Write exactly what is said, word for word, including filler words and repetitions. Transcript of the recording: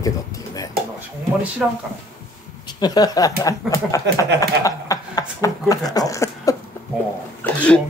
けどっていうね。ほんまに知らんから。そういうことやろ。もう。